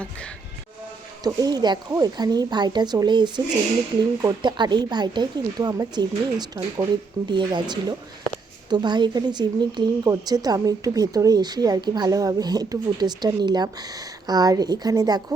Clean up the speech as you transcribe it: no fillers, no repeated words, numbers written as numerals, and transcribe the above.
তো এই দেখো, এখানে এই ভাইটা চলে এসেছে চিমনি ক্লিন করতে, আর এই ভাইটাই কিন্তু আমার চিমনি ইনস্টল করে দিয়ে গেছিলো। তো ভাই এখানে চিমনি ক্লিন করছে, তো আমি একটু ভেতরে এসেই আর কি ভালোভাবে একটু ফুটেজটা নিলাম। আর এখানে দেখো।